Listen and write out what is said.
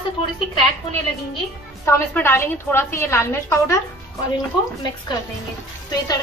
से थोड़ी सी क्रैक होने लगेंगी तो हम इसमें डालेंगे थोड़ा सा ये लाल मिर्च पाउडर और इनको मिक्स कर देंगे। तो ये।